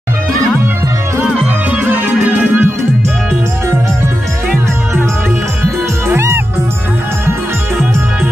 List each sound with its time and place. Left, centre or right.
1.8 s music: right
2.2 s music: right
6.0 s music: right